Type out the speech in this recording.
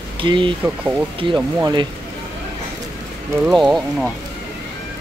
Kib koj khaum ua kib los muaj li. Loj loj no.